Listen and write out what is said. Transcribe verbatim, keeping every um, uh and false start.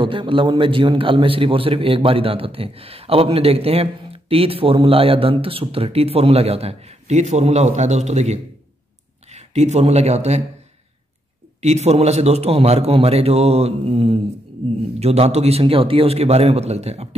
होते हैं, मतलब उनमें जीवन काल में सिर्फ और सिर्फ एक बार ही दांत आते हैं। अब अपने देखते हैं टीथ फॉर्मूला या दंत सूत्र। टीथ फॉर्मूला क्या होता है? टीथ फॉर्मूला होता है दोस्तों, देखिए टीथ फॉर्मूला क्या होता है। टीथ फॉर्मूला से दोस्तों हमारे को हमारे जो जो दांतों की संख्या होती है उसके बारे में पता लगता है। अब।